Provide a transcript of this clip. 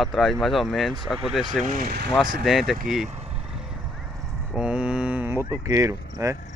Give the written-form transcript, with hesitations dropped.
Atrás, mais ou menos, aconteceu um acidente aqui com um motoqueiro, né?